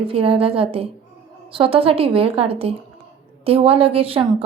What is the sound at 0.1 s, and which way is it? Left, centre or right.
A woman's voice, right.